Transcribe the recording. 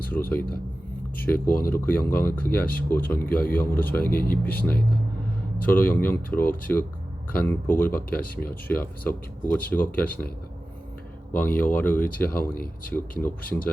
수로소이다. 주의 구원으로 그 영광을 크게 하시고 존귀와 위엄으로 저에게 입히시나이다. 저로 영영토록 지극한 복을 받게 하시며 주의 앞에서 기쁘고 즐겁게 하시나이다. 왕이 여호와를 의지하오니 지극히 높으신 자.